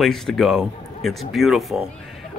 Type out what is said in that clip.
Place to go. It's beautiful.